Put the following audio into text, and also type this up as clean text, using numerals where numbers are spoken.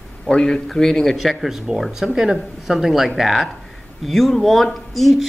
or you're creating a checkers board, some kind of something like that, you want each